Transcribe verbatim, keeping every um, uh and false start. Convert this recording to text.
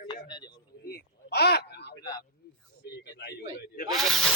มา